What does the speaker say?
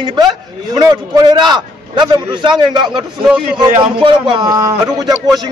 Bay, tufune we tukolera naffe mutusange nga tufuna omukolo gwammwe nga tukujja ku washing.